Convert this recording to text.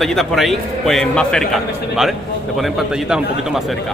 Pantallitas por ahí, pues más cerca, ¿vale? Te ponen pantallitas un poquito más cerca.